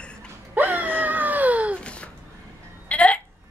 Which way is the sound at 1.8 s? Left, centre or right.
Centre.